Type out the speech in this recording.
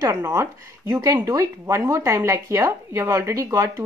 Or not, you can do it one more time. Like here, you have already got two.